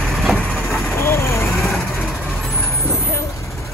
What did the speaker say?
Oh, what the hell?